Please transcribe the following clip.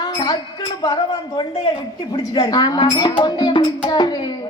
டக்குன்னு பகவான் தொண்டைய எட்டி பிடிச்சிட்டாரு. ஆமா, அப்படியே தொண்டைய பிடிச்சாரு.